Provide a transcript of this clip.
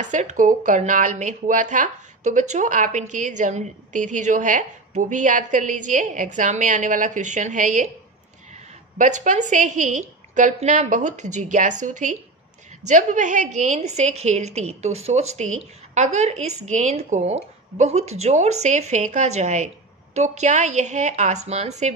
को करनाल में हुआ था। तो बच्चों, आप इनकी जन्म तिथि जो है वो भी याद कर लीजिए, एग्जाम में आने वाला क्वेश्चन है ये। बचपन से ही कल्पना बहुत जिज्ञासु थी। जब वह गेंद से खेलती तो सोचती, अगर इस गेंद को बहुत जोर से फेंका जाए तो क्या यह आसमान से